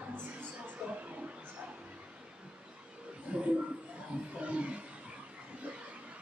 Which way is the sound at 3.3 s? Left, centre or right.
Right.